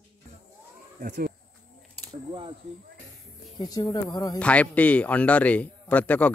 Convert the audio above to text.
କିଛି ଗୋଟେ ଘର 5T ଅଣ୍ଡରରେ ପ୍ରତ୍ୟେକ।